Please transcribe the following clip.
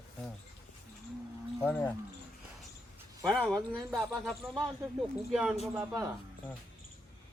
હા. પણ પણ હવે નહીં બાપા સપનામાં આવે તો ચોખ્ખું કહેવાનું કે બાપા. હા.